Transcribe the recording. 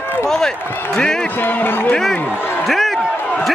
Pull it. Dig, dig, dig.